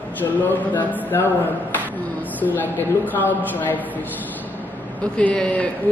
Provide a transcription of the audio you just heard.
Jollof, that one. So like the local dry fish. Okay, yeah.